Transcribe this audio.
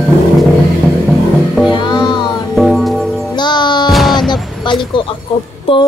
Yan. Na, napaliko ako po.